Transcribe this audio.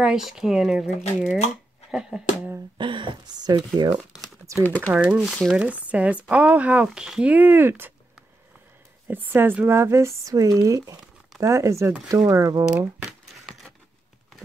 Trash can over here. So cute. Let's read the card and see what it says. Oh, how cute! It says, love is sweet. That is adorable.